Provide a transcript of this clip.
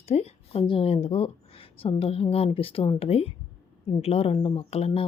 కొంచెం ఎందుకో సంతోషంగా అనిపిస్తూ ఉంటుంది. ఇంట్లో రెండు మొక్కలన్నా.